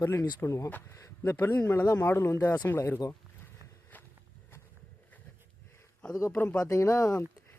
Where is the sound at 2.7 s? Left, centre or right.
Left.